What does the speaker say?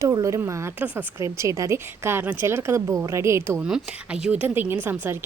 ഇഷ്ടമുള്ളവർ മാത്രം സബ്സ്ക്രൈബ് ചെയ്താൽ മതി. കാരണം ചിലർക്കത് ബോറടിയായി തോന്നും, അയ്യോ ഇതെന്താ ഇങ്ങനെ സംസാരിക്കും.